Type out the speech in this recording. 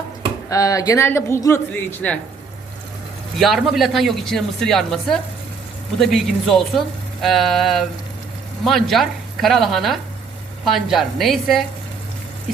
Genelde bulgur atılıyor içine. Yarma bile atan yok içine, mısır yarması. Bu da bilginiz olsun. Mancar, karalahana, pancar neyse.